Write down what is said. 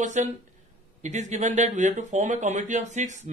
Question, it is given that we have to form a committee of 6